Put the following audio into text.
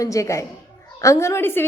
म्हणजे काय? अंगणवाडी सेविका.